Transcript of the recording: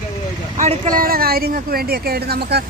അടുക്കളയുടെ കാര്യങ്ങൾക്ക് വേണ്ടിയൊക്കെ ആയിട്ട് നമുക്ക്.